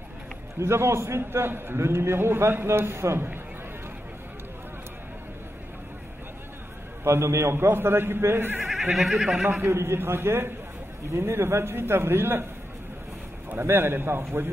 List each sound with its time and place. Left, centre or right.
0.6 s a man's voice: right
1.8 s a man's voice: right
7.1 s speech: right
8.9 s speech: centre
9.2 s speech: centre
9.7 s speech: right
13.6 s speech: right